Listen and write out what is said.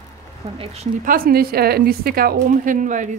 Von Action. Die passen nicht in die Sticker oben hin, weil die